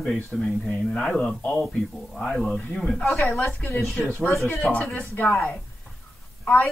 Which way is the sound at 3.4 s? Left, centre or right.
Left.